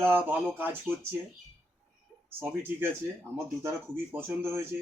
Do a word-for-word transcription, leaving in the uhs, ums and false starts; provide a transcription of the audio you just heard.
ভালো কাজ করছে, সবই ঠিক আছে। আমার দুতারা খুবই পছন্দ হয়েছে।